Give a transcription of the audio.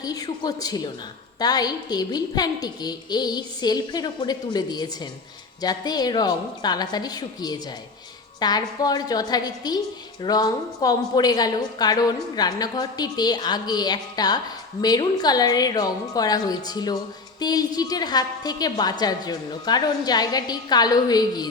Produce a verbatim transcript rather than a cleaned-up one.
শুকোচ্ছিল না, তাই টেবিল ফ্যানটিকে এই সেলফের ওপরে তুলে দিয়েছেন যাতে রং তাড়াতাড়ি শুকিয়ে যায়। তারপর যথারীতি রং কম পড়ে গেল, কারণ রান্নাঘরটিতে আগে একটা মেরুন কালারের রং করা হয়েছিল তেলচিটের হাত থেকে বাঁচার জন্য, কারণ জায়গাটি কালো হয়ে গিয়েছিল।